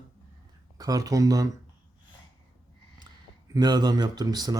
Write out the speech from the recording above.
Kartondan ne adam yaptırmışsın.